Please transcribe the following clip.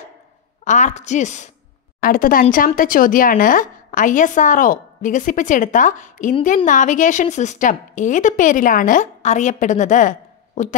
ആർക്ജിസ്. അടുത്തത് അഞ്ചാമത്തെ ചോദ്യമാണ്. ISRO വികസിപ്പിച്ചെടുത്ത Indian navigation system ഏത് പേരിലാണ് അറിയപ്പെടുന്നത്?